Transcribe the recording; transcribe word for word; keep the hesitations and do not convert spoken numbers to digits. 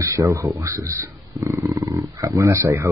Show horses. Mm, when I say